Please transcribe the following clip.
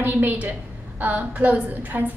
Ready-made clothes.